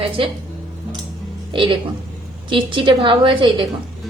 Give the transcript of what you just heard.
হয়েছে। এই দেখুন চিটচিটে ভাব হয়েছে, এই দেখুন।